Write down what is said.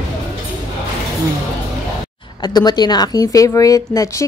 At dumating ang aking favorite na chicken.